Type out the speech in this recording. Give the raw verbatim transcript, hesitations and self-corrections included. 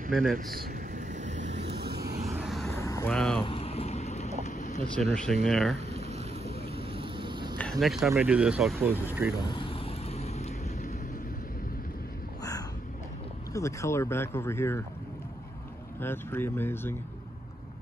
Minutes. Wow. That's interesting there. Next time I do this, I'll close the street off. Wow. Look at the color back over here. That's pretty amazing.